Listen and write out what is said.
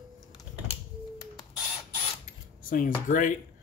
This thing is great.